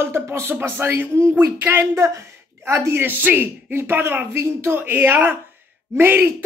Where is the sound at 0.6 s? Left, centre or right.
Right.